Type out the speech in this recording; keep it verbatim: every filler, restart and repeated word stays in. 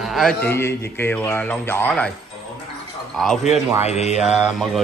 À, chị Việt Kiều Lon Võ rồi. Ở phía bên ngoài thì à, mọi người.